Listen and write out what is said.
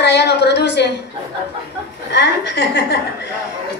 Ya no produce. ¿Ah?